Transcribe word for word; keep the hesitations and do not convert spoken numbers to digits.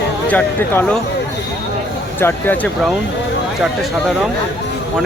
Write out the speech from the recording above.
চারটে কালো, চারটে আছে ব্রাউন, চারটে সাদা রং। অনেক।